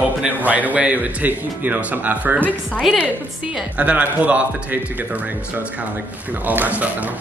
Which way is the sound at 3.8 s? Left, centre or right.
Centre.